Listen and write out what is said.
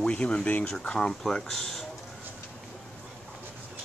We human beings are complex.